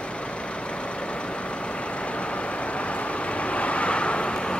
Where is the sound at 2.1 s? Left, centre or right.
Left.